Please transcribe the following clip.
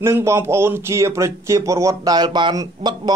និងបងប្អូនជាប្រជាពលរដ្ឋដែលបានបាត់បង់។